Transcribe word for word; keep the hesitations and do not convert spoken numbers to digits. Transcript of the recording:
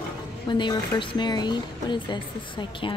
When they were first married. What is this? This is like Canada.